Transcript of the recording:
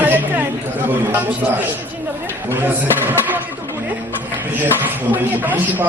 Ale ten. Kategorii 18. Dzień dobry. Dłonia seniora. Do góry. Zwycięzcą będzie 5.